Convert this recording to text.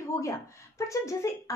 हो गया, पर जब जैसे।